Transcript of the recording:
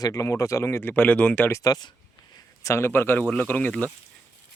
साईडला मोटर चालवून घेतली पहिले 2 ते 2.5 तास. चांगल्या प्रकारे वल्लं करून घेतलं.